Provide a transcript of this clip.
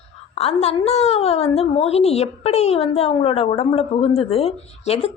அந்த அண்ணாவை வந்து மோகினி எப்படி வந்து அவங்களோட உடம்புல புகுந்தது, எதுக்கு?